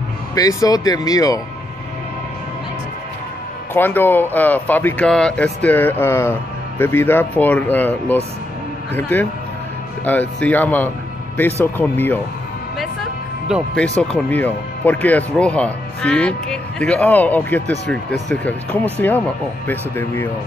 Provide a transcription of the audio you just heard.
Beso de mío. Cuando fabrica esta bebida por los gente, se llama Beso con Mío. ¿Beso? No, Beso con Mío, porque es roja, ¿sí? Ah, ok. Digo, oh, get this drink. ¿Cómo se llama? Oh, Beso de Mío.